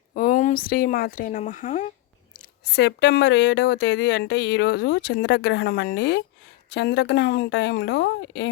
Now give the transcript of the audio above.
ఓం శ్రీ మాత్రే నమః. సెప్టెంబర్ 7వ తేదీ అంటే ఈరోజు చంద్రగ్రహణం అండి. చంద్రగ్రహణం టైంలో.